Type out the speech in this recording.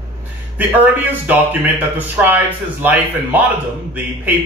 The earliest document that describes his life and martyrdom, the